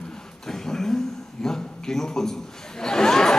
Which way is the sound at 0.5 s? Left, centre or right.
Centre.